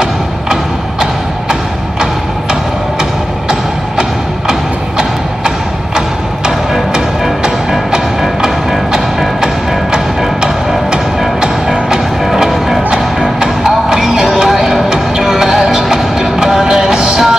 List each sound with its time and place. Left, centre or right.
0.0 s thump: centre
4.5 s wood block: centre
5.9 s music: centre
11.4 s music: centre
12.3 s music: centre
12.9 s music: centre